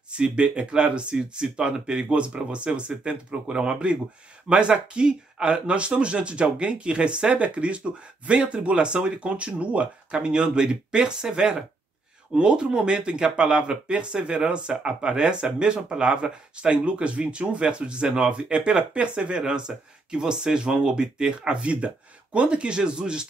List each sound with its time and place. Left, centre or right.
0.1 s speech: right
1.1 s speech: right
10.2 s speech: right